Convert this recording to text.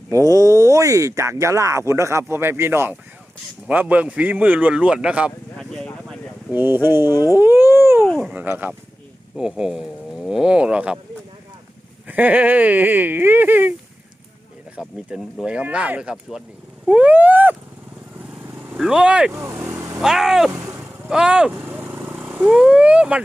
โอ้ย จากยะลาพุ้นนะครับพ่อแม่พี่น้อง มาเบิ่งฝีมือล้วนๆ นะครับ หาดใหญ่ครับ หาดใหญ่ โอ้โห นะครับ โอ้โห นะครับ นี่นะครับ มีแต่หน่วยงามๆ เลยครับ สวนนี้ ลุย เอา เอา มัน